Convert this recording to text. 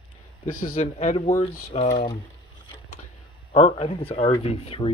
This is an Edwards, I think it's RV3.